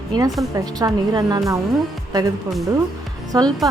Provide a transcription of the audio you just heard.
ಇನ್ನೂ ಸ್ವಲ್ಪ ಎಕ್ಸ್ಟ್ರಾ ನೀರನ್ನು ನಾವು ತೆಗೆದುಕೊಂಡು ಸ್ವಲ್ಪ.